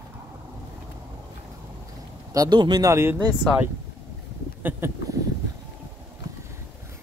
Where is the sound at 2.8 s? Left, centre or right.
Right.